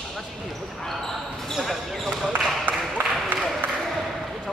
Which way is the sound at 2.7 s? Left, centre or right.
Right.